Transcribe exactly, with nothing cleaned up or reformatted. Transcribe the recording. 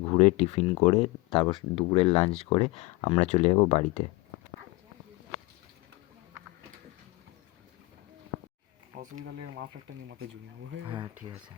ঘুরে টিফিন করে তারপর দুপুরের লাঞ্চ করে আমরা চলে যাবো বাড়িতে। অসুবিধা হলে মাফলারটা নিয়ে মাথায় জড়িয়ে নেবো। হ্যাঁ, ঠিক আছে।